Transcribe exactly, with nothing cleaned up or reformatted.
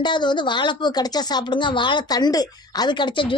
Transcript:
ரெண்டாவது வந்து வாழைப்பூ கிடச்சா சாப்பிடுங்க. வாழைத்தண்டு அது கிடச்சா.